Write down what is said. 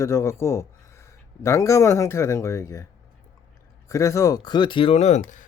갖고 난감한 상태가 된 거예요, 이게. 그래서 그 뒤로는.